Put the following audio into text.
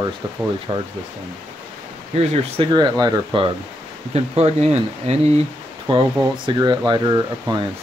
To fully charge this thing. Here's your cigarette lighter plug. You can plug in any 12-volt cigarette lighter appliance.